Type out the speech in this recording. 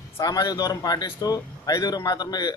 సామాజిక దూరం పాటిస్తూ ఐదుగురు మాత్రమే.